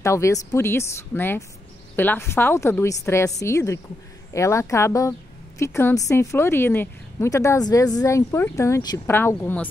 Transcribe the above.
Talvez por isso, né, pela falta do estresse hídrico, ela acaba ficando sem florir, né? Muitas das vezes é importante para algumas.